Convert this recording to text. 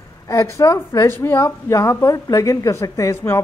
Extra flash भी आप यहाँ पर प्लग इन कर सकते हैं। इसमें।